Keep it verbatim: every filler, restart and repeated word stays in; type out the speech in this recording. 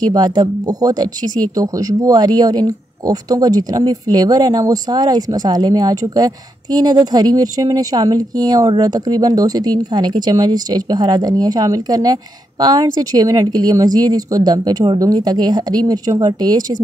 के बाद अब बहुत अच्छी सी एक तो खुशबू आ रही है और इन कोफ्तों का जितना भी फ्लेवर है ना वो सारा इस मसाले में आ चुका है। तीन अदद हरी मिर्चें मैंने शामिल की हैं और तकरीबन दो से तीन खाने के चम्मच इस स्टेज पे हरा धनिया शामिल करना है। पाँच से छः मिनट के लिए मज़ीद इसको दम पे छोड़ दूँगी ताकि हरी मिर्चों का टेस्ट इस।